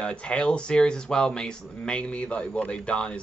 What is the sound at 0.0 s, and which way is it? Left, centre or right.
Speech, centre.